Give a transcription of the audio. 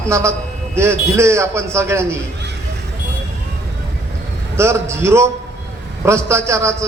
आपणाला दिले आपण सगळ्यांनी, तर झिरो भ्रष्टाचाराचं.